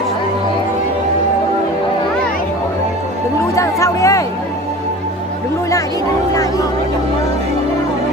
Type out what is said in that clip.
Đứng lui ra sau đi. Đứng lui lại đi, đứng lui lại đi.